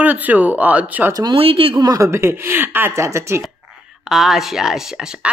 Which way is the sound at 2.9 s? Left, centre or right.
Right.